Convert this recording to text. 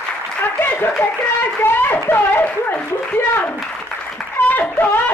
Aquellos que creen que esto es ensuciar, esto